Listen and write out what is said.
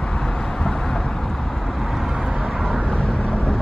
(no speech)